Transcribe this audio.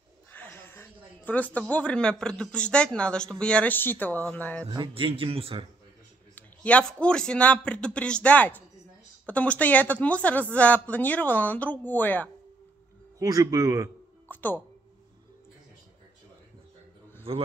Просто вовремя предупреждать надо, чтобы я рассчитывала на это. Деньги мусор. Я в курсе, надо предупреждать. Потому что я этот мусор запланировала на другое. Хуже было. Кто?